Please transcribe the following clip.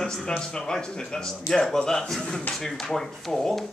That's not right, is it? That's, yeah, well, that's 102.4.